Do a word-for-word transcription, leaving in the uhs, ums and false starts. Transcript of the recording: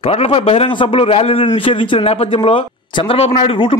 రోడ్లపై బహిరంగ సభలు, ర్యాలీలు నిషేధించిన నేపథ్యంలో చంద్రబాబు నాయుడు రూటు.